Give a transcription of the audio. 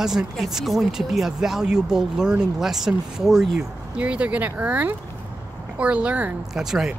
It's going to be a valuable learning lesson for you. You're either going to earn or learn. That's right.